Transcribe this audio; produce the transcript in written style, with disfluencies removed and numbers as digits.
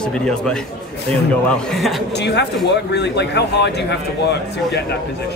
The videos, but I think it'll go well. Do you have to work really, like how hard do you have to work to get that position?